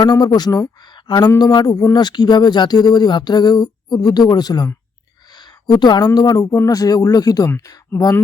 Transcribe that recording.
নম্বর প্রশ্ন, আনন্দমাঠ উপন্যাস কিভাবে জাতীয়তাবাদী ভাবধারাকে উদ্বুদ্ধ করেছিল? উত্তর, আনন্দমাঠ উপন্যাসে উল্লেখিত।